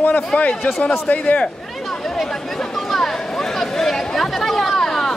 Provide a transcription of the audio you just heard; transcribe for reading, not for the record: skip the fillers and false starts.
Want to fight, just want to stay there. Yritä, yritä, kyllä se tulee. Usko siihen, kyllä se tulee.